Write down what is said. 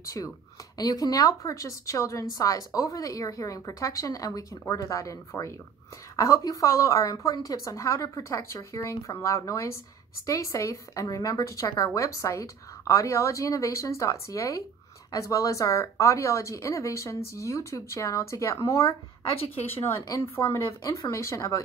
2. And you can now purchase children's size over-the-ear hearing protection, and we can order that in for you. I hope you follow our important tips on how to protect your hearing from loud noise. Stay safe, and remember to check our website, audiologyinnovations.ca, as well as our Audiology Innovations YouTube channel to get more educational and informative information about